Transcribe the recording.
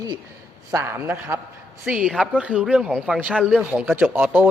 ที่ 3 นะครับ 4 ครับก็คือเรื่องของฟังก์ชันเรื่องของกระจกออโต้